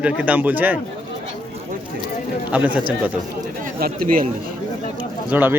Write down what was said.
এটার কি দাম বলছে? আপনি চাচ্ছেন কত? 42। জোড়া।